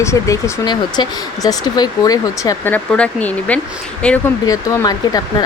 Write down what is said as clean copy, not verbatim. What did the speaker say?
এসে দেখে শুনে হচ্ছে জাস্টিফাই করে হচ্ছে আপনারা প্রোডাক্ট নিয়ে নেবেন। এরকম বৃহত্তম মার্কেট আপনার।